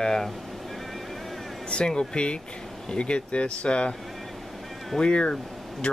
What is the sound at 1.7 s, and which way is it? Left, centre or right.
Speech, left.